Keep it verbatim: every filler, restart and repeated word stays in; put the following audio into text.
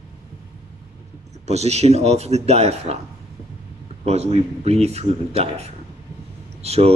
Position of the diaphragm, because we breathe through the diaphragm. So.